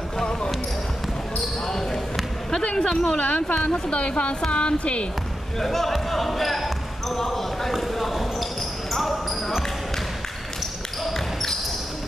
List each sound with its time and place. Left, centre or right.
1.7 s basketball bounce: centre
2.6 s a woman's voice: left
2.9 s speech: left
3.2 s speech: left
4.5 s a woman's voice: left
5.6 s speech: centre
7.7 s clip-clop: centre
8.9 s basketball bounce: centre